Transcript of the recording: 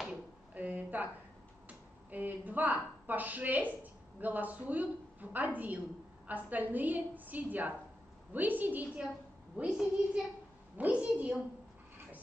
Так, 2 по 6 голосуют в один, остальные сидят. Вы сидите, вы сидите, мы сидим.